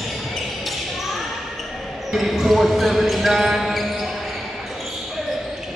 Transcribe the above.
84-79.